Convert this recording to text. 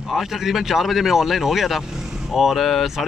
आज तकरीबन 4 बजे मैं ऑनलाइन हो गया था और।